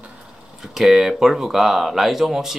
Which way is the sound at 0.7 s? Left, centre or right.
Centre.